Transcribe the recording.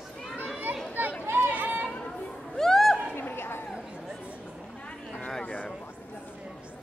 I got it.